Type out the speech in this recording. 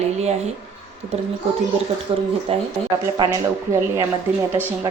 आलेली आहे. तोपर्यंत मी कोथिंबीर कट करून घेत आहे. आपल्या पाण्याला उकळी आली, यामध्ये मी आता शेंगा.